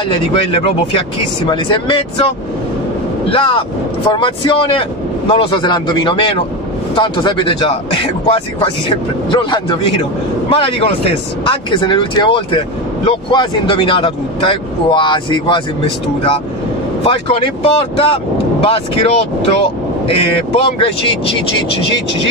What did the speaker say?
Di quelle proprio fiacchissime alle 6:30. La formazione non lo so se la indovino o meno, tanto sapete già, quasi quasi sempre non la indovino, ma la dico lo stesso, anche se nelle ultime volte l'ho quasi indovinata tutta, quasi quasi imbestuta. Falcone in porta, Baschirotto e Pongre Cicci Cicci Cicci.